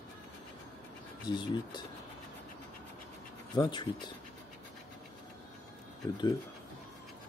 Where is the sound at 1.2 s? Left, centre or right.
Centre.